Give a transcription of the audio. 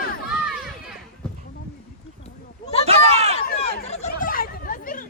Давай! Розвертайся!